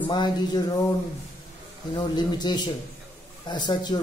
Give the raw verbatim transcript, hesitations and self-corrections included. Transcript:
Mind is your own, you know, limitation. As such, your